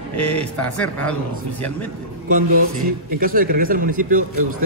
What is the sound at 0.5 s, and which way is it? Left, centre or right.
Speech, centre.